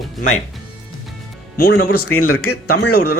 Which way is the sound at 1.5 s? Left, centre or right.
Left.